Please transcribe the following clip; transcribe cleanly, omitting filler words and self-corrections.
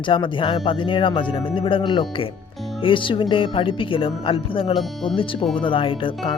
5-ാം അധ്യായം 17-ാം വചനം എന്നിവിടങ്ങളിലൊക്കെ യേശുവിന്റെ പഠിപ്പിക്കലും അത്ഭുതങ്ങളും ഒന്നിച്ചു പോകുന്നതായിട്ട്.